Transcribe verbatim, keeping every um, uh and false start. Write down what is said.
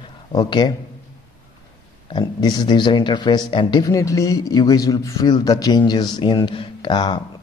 Okay, and this is the user interface, and definitely you guys will feel the changes in uh,